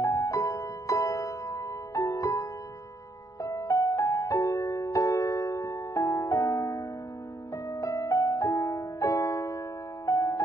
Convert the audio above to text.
(no speech)